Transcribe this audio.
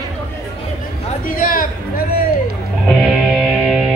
Haji Jeb, ready.